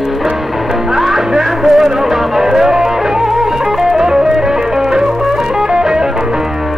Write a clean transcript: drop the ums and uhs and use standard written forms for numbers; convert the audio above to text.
I can't do it all by myself.